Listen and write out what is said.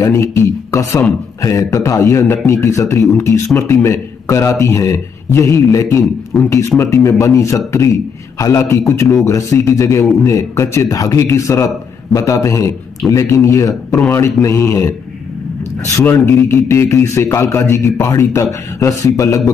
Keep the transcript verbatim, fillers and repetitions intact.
यानी कि कसम है तथा यह नटनी की छतरी उनकी स्मृति में कराती है। यही लेकिन उनकी स्मृति में बनी छतरी, हालांकि कुछ लोग रस्सी की जगह उन्हें कच्चे धागे की शरत बताते हैं, लेकिन यह प्रमाणिक नहीं है। स्वर्णगिरी की टेकरी से कालकाजी की पहाड़ी तक रस्सी पर लगभग।